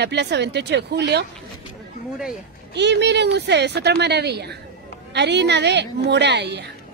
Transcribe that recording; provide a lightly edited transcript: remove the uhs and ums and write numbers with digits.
La Plaza 28 de Julio. Muralla. Y miren ustedes, otra maravilla. Harina de muralla.